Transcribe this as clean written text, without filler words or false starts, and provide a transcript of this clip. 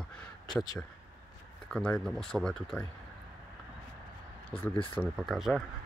Trzecie. Tylko na jedną osobę tutaj. Z drugiej strony pokażę.